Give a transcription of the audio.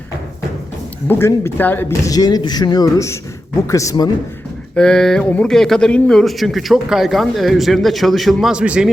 Bugün biteceğini düşünüyoruz bu kısmın. Omurgaya kadar inmiyoruz çünkü çok kaygan, üzerinde çalışılmaz bir zemin.